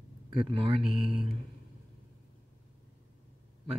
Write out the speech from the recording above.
Good morning.